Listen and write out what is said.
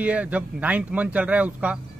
है जब 9th month चल रहा है उसका।